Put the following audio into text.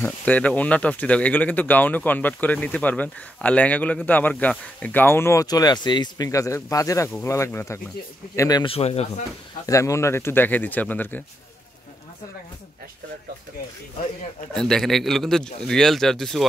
তো এটা অন্য টপটি দেখো, এগুলো কিন্তু গাউনও কনভার্ট করে নিতে পারবেন। আর লেহেঙ্গাগুলো কিন্তু আমার গাউনও চলে আসছে এই স্প্রিং কাজে। বাজে রাখো, খোলা লাগবে না, থাক না, এমনি এমনি সবাই রাখো। আমি অন্যটা একটু দেখাই দিচ্ছি আপনাদেরকে। দেখেন এগুলো কিন্তু রিয়েল জারদোসি।